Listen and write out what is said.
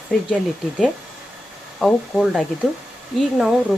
ಫ್ರಿಜ್ಜಲ್ಲಿ ಇಟ್ಟಿದ್ದೆ, ಅವು ಕೋಲ್ಡ್ ಆಗಿದ್ದು. ಈಗ ನಾವು.